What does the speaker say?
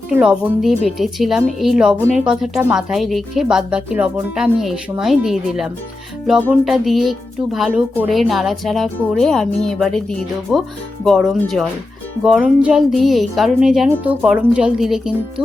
একটু লবণ দিয়ে বেটেছিলাম। এই লবণের কথাটা মাথায় রেখে বাদবাকি লবণটা আমি এই সময় দিয়ে দিলাম। লবণটা দিয়ে একটু ভালো করে নাড়াচাড়া করে আমি এবারে দিয়ে দেবো গরম জল। গরম জল দিয়ে এই কারণে জানো তো, গরম জল দিলে কিন্তু